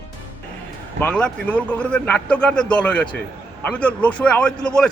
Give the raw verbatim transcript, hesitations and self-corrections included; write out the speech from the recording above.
বাংলা তৃণমূল কংগ্রেসের নাট্যকারদের দল হয়ে গেছে। আমি তো লোকসভায় আওয়াজ তুলে বলেছি।